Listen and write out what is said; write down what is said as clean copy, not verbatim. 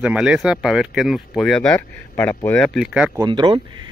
De maleza para ver qué nos podía dar para poder aplicar con dron.